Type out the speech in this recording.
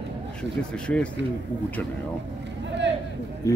66. u Gučane, jel?